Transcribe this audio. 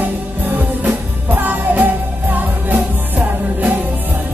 Thursday, Friday, Saturday, Saturday, Sunday.